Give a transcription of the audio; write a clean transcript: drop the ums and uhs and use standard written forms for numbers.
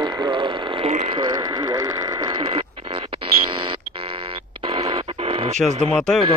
Вот сейчас домотаю до